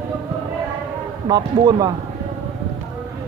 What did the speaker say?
14បាទ។